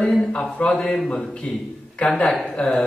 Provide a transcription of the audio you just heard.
افراد ملکی. Conduct.